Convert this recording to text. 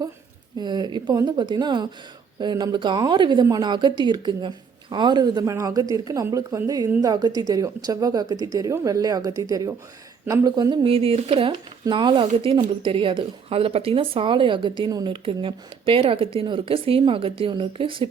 இப்போ வந்து பார்த்திங்கன்னா நம்மளுக்கு 6 விதமான அகத்தி இருக்குங்க. 6 விதமான அகத்தி இருக்குது. நம்மளுக்கு வந்து இந்த அகத்தி தெரியும், செவ்வக அகத்தி தெரியும், வெள்ளை அகத்தி தெரியும். நம்மளுக்கு வந்து மீதி இருக்கிற 4 அகத்தியும் நம்மளுக்கு தெரியாது. அதில் பார்த்திங்கன்னா சாலை அகத்தின்னு ஒன்று இருக்குங்க, பேர் அகத்தின்னு இருக்குது, சீம அகத்தி ஒன்று இருக்குது,